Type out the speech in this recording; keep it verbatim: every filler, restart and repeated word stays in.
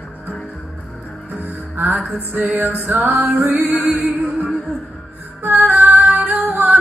I could say I'm sorry, but I don't want.